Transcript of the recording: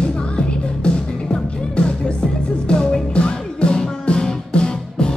Behind, knocking out your senses, going out of your mind.